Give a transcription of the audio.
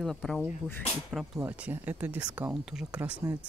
Про обувь и про платье. Это дискаунт уже красные.